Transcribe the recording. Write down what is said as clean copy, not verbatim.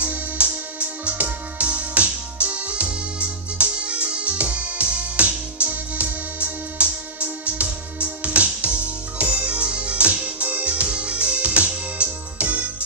(no speech)